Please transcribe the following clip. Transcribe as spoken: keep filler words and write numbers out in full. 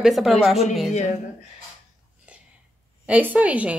Cabeça pra baixo mesmo. É isso aí, gente.